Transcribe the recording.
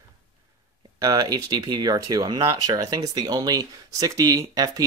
HD PVR 2. I'm not sure. I think it's the only 60 FPS.